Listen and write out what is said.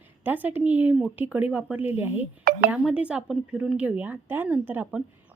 त्यासाठी मी ही मोठी कढई वापरलेली आहे. यामध्येच आपण फिरून घेऊया. त्यानंतर आपण